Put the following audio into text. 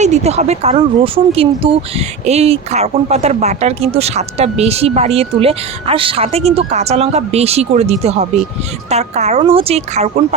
দিতে হবে, কারণ রসুন কিন্তু এই খারকন পাতার বাটার কিন্তু স্বাদটা বেশি বাড়িয়ে তুলে। আর সাথে কিন্তু কাঁচা লঙ্কা বেশি করে দিতে হবে। তার কারণ হচ্ছে এই খারকন।